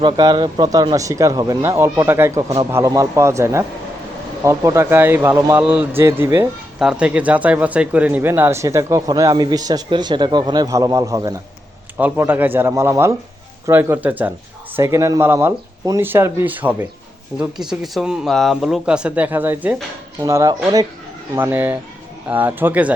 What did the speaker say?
প্রকার প্রতারণার শিকার হবেন না। অল্প টাকায় কখনো ভালো মাল পাওয়া যায় না। অল্প টাকায় ভালো মাল যে দিবে তার থেকে যাচাই বাছাই করে নেবেন, আর সেটা কখনোই, আমি বিশ্বাস করি, সেটা কখনোই ভালো মাল হবে না। অল্প টাকায় যারা মালামাল ক্রয় করতে চান, সেকেন্ড হ্যান্ড মালামাল 19 আর 20 হবে, কিন্তু কিছু কিছু লোক আছে দেখা যায় যে ওনারা অনেক মানে ঠকে যায়।